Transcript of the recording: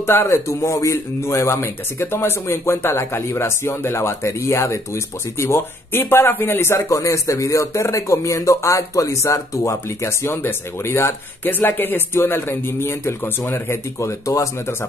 De tu móvil nuevamente. Así que toma eso muy en cuenta, la calibración de la batería de tu dispositivo. Y para finalizar con este video, te recomiendo actualizar tu aplicación de seguridad, que es la que gestiona el rendimiento y el consumo energético de todas nuestras